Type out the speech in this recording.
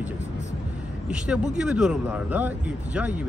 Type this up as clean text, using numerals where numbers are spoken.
İşte bu gibi durumlarda, iltica gibi.